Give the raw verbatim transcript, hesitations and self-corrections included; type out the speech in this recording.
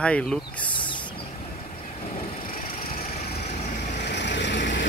Hilux.